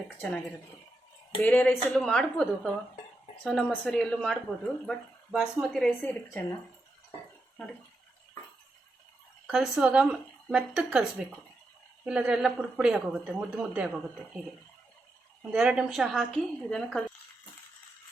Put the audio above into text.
ಚೆನ್ನಾಗಿರುತ್ತೆ. ಬೇರೆ ರೈಸಲ್ಲೂ ಮಾಡ್ಬೋದು, ಸೋನಾ ಮಸೂರಿಯಲ್ಲೂ ಮಾಡ್ಬೋದು, ಬಟ್ ಬಾಸ್ಮತಿ ರೈಸೇ ಇದಕ್ಕೆ ಚೆನ್ನ. ನೋಡಿ, ಕಲಸುವಾಗ ಮೆತ್ತಗೆ ಕಲಿಸ್ಬೇಕು, ಇಲ್ಲಾಂದರೆ ಎಲ್ಲ ಪುಡಿ ಪುಡಿ ಆಗೋಗುತ್ತೆ, ಮುದ್ದೆ ಮುದ್ದೆ ಆಗೋಗುತ್ತೆ. ಹೀಗೆ ಒಂದೆರಡು ನಿಮಿಷ ಹಾಕಿ ಇದನ್ನು.